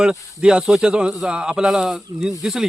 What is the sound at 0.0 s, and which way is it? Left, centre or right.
A man's voice, centre.